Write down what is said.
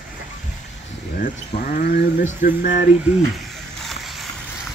Let's find Mr. Matty D.